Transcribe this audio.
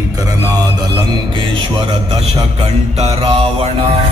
ಕರನಾದ Lankeshwara Dashakantha Ravana.